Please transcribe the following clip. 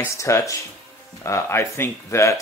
Nice touch. I think that